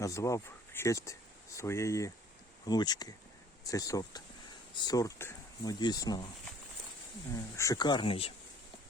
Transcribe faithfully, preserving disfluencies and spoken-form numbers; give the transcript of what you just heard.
Назвав в честь своєї внучки цей сорт. Сорт, ну, дійсно шикарний.